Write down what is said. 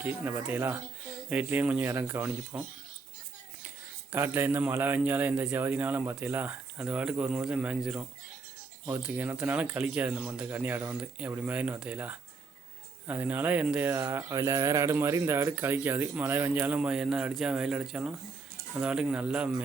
இந்த பார்த்தீங்களா, வீட்லேயும் கொஞ்சம் இடம் கவனிச்சுப்போம். காட்டில் எந்த மழை பெஞ்சாலும் எந்த ஜவதினாலும் பார்த்தீங்களா, அது பாட்டுக்கு ஒரு நிமிஷம் மேய்ஞ்சிரும். ஒருத்துக்கு என்னத்தினாலும் கழிக்காது நம்ம அந்த கன்னி ஆடை வந்து எப்படி மேயின்னு பார்த்தீங்களா. அதனால எந்த அதில் வேறு ஆடு மாதிரி இந்த ஆடு கழிக்காது. மழை பெஞ்சாலும் என்ன அடித்தாலும் வெயில் அடித்தாலும் அந்த ஆட்டுக்கு நல்லா.